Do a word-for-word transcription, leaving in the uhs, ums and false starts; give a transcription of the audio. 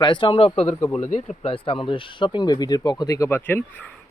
প্রাইসটা আমরা আপনাদেরকে বলে দিই, প্রাইসটা আমাদের শপিং বেবিটির পক্ষ থেকে পাচ্ছেন।